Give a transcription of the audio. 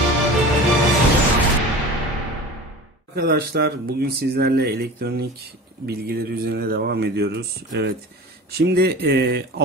Arkadaşlar, bugün sizlerle elektronik bilgileri üzerine devam ediyoruz. Evet. Şimdi